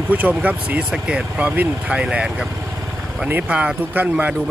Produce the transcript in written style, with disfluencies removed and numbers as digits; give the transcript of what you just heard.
ผู้ชมครับศรีสะเกษ Province Thailand ครับ วันนี้พาทุกท่านมาดู